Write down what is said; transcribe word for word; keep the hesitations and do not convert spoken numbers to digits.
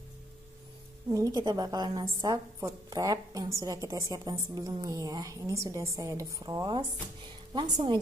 Ini kita bakalan masak food prep yang sudah kita siapkan sebelumnya ya. Ini sudah saya defrost. Langsung aja.